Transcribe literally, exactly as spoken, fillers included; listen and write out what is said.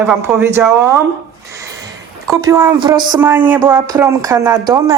Wam powiedziałam. Kupiłam w Rossmannie, była promka na domek.